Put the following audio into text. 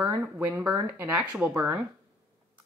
Burn, wind burn, and actual burn.